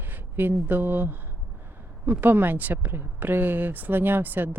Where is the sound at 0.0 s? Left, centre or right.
Right.